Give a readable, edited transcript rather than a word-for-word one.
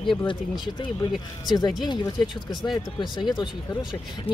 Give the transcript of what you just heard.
Не было этой нищеты, и были всегда деньги. Вот я четко знаю такой совет очень хороший.